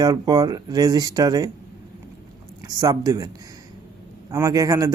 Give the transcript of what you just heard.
দেওয়ার পর রেজিস্টারে চাপ দেবেন। আমাকে এখানে।